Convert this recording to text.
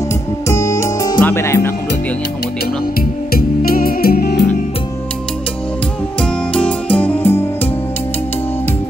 Loa bên này em nó không đưa tiếng nha, không có tiếng đâu.